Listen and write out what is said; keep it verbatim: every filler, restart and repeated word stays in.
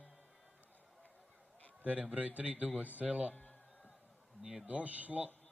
Teren broj tri Dugo Selo nije došlo.